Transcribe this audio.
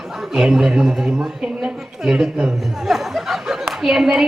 என் பேர் என்ன தெரியுமா? என்ன? எடுக்க விடு. என் பேரு.